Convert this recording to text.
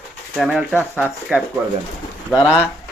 চ্যানেলটা সাবস্ক্রাইব করবেন। যারা।